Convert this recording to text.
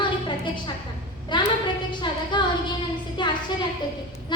ಅವ್ರಿಗೆ ಪ್ರತ್ಯಕ್ಷ ಆಗ್ತಾನೆ. ರಾಮ ಪ್ರತ್ಯಕ್ಷ ಆದಾಗ ಅವ್ರಿಗೆ ಏನ್ ಅನಿಸುತ್ತೆ? ಆಶ್ಚರ್ಯ ಆಗ್ತೈತಿ.